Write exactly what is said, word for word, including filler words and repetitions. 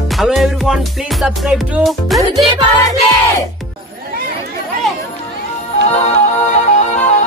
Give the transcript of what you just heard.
Hello everyone, please subscribe to Prithvi Power Play.